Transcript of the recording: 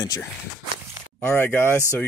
Adventure. All right, guys, so you